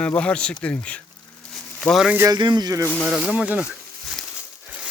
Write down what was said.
Bahar çiçekleriymiş. Baharın geldiğini müjdeliyor bunlar herhalde ama canak.